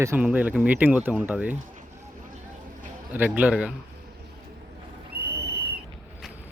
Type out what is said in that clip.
ముందు వీళ్ళకి మీటింగ్ అయితే ఉంటుంది రెగ్యులర్గా.